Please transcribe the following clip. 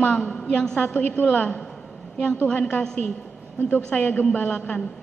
Memang yang satu itulah yang Tuhan kasih untuk saya gembalakan.